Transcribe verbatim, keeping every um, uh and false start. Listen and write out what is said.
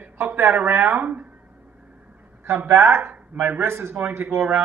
Hook that around, come back. My wrist is going to go around.